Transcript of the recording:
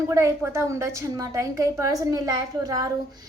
కూడా అయిపోతూ ఉండొచ్చు అనమాట. ఇంకా ఈ పర్సన్ మీ లైఫ్లో రారు.